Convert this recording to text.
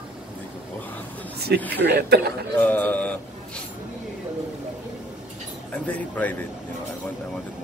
Hindi ko po. Secret. I'm very private. I wanted